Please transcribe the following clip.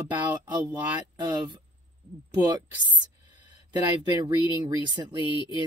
About a lot of books that I've been reading recently.